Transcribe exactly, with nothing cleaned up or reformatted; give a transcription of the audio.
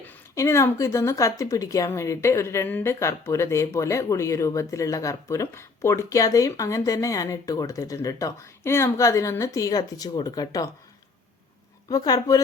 ഇനി നമുക്ക് ഇതൊന്ന് കത്തിപ്പിടിക്കാൻ വേണ്ടിയിട്ട് ഒരു രണ്ട് കർപ്പൂരം, ഇതേപോലെ ഗുളിക രൂപത്തിലുള്ള കർപ്പൂരം പൊടിക്കാതെയും അങ്ങനെ തന്നെ ഞാൻ ഇട്ട് കൊടുത്തിട്ടുണ്ട് കേട്ടോ. ഇനി നമുക്ക് അതിനൊന്ന് തീ കത്തിച്ച് കൊടുക്കാം കേട്ടോ. അപ്പോൾ കർപ്പൂരം.